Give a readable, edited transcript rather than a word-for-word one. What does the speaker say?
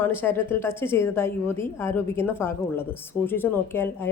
ശരീരത്തിൽ ടച്ച് ചെയ്തതായി യുവതി ആരോപിക്കുന്ന ഭാഗമുള്ളത്. സൂക്ഷിച്ചു നോക്കിയാൽ.